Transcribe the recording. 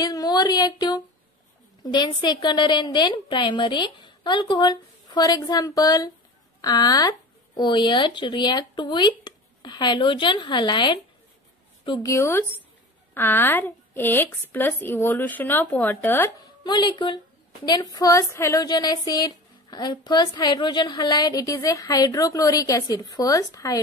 Is more reactive than secondary and then primary alcohol. For example, ROH react with halogen halide to gives RX plus evolution of water molecule. Then first halogen acid, first hydrogen halide, it is a hydrochloric acid. First